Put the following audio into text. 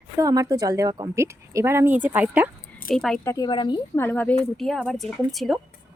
তো আমার তো জল দেওয়া কমপ্লিট। এবার আমি এই যে পাইপটা, এই পাইপটাকে এবার আমি ভালোভাবে গুটিয়ে আবার যেরকম ছিল।